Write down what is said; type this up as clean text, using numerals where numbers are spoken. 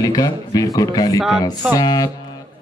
Birkot Kalika 7।